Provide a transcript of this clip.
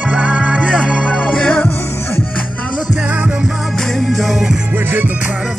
Yeah. I look out of my window. Where did the pride of